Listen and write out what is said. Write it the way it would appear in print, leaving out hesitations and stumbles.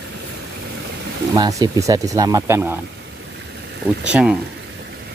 Masih bisa diselamatkan kawan. Uceng.